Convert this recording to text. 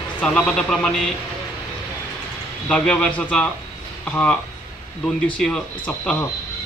सालाबादाप्रमाणे 10व्या वर्षाचा हा 2 दिवसीय सप्ताह.